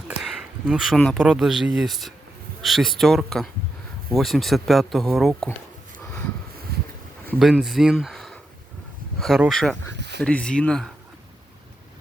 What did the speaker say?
Ну що, на продажі є шестерка 85-го року. Бензин, хороша резина.